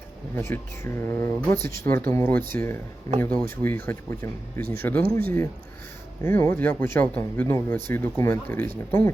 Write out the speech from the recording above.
Значить, у 24-му році мені вдалося виїхати потім пізніше до Грузії. І от я почав там відновлювати свої документи різні, в тому